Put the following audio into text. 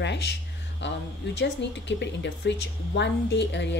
Fresh. You just need to keep it in the fridge one day earlier.